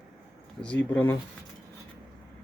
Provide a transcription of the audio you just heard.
Зібрана.